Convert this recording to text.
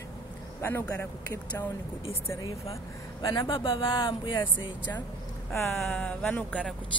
Vanogara kuCape Town, kuEast River. Vana baba vaMbuya Zeja vanogara.